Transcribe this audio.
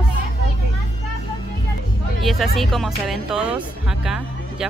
Y es así como se ven todos acá, ya.